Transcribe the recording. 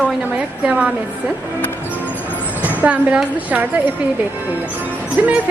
Oynamaya devam etsin. Ben biraz dışarıda Efe'yi bekleyeyim. Değil mi Efe?